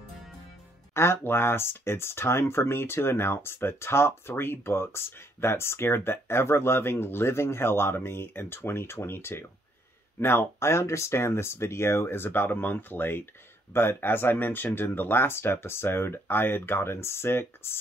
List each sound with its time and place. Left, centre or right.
0.9 s speech: left
12.2 s speech: left